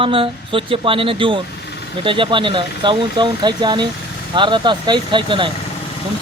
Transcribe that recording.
स्वच्छ पाण्याने देऊन, मिठाच्या पाण्यानं चावून चावून खायचं आणि अर्धा तास काहीच खायचं नाही. तुमचं.